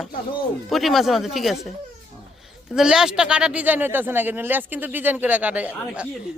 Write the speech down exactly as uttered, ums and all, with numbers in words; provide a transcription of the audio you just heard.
পুঁটি মাছের মতো ঠিক আছে, কিন্তু লেজটা কাটা ডিজাইন হইতাছে না, কিন্তু লেজ কিন্তু ডিজাইন করে কাটে।